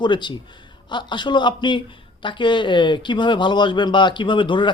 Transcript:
করেছি। আসলে আপনি তাকে কিভাবে ভালোবাসবেন বা কিভাবে ধরে।